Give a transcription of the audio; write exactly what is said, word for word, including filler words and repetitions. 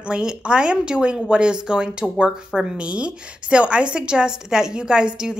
I am doing what is going to work for me. So I suggest that you guys do